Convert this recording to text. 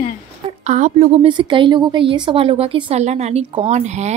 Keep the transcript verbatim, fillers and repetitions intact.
और आप लोगों में से कई लोगों का ये सवाल होगा कि सरला नानी कौन है।